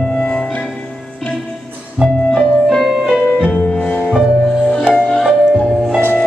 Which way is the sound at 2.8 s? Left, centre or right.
Centre.